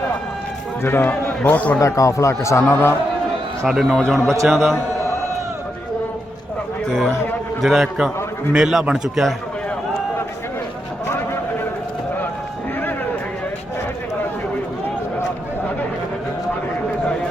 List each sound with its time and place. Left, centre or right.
0.8 s a man's voice: left
1.5 s a man's voice: left
1.8 s speech: left
3.7 s a man's voice: centre
6.9 s a man's voice: centre
11.0 s a sound: left